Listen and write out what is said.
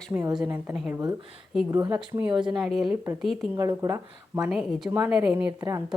ಯೋಜನೆ ಅಂತಲೇ ಹೇಳ್ಬೋದು. ಈ ಗೃಹಲಕ್ಷ್ಮಿ ಯೋಜನೆ ಅಡಿಯಲ್ಲಿ ಪ್ರತಿ ತಿಂಗಳು ಕೂಡ ಮನೆ ಯಜಮಾನರು ಏನಿರ್ತಾರೆ.